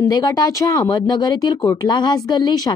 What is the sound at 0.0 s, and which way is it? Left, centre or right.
Speech, centre.